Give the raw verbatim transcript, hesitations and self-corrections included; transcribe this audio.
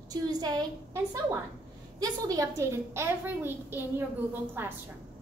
Tuesday, and so on. This will be updated every week in your Google Classroom.